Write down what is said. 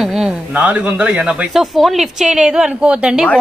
480. So phone lift చేయలేదు అనుకోవద్దండి.